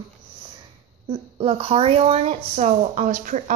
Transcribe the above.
Lucario on it, so I was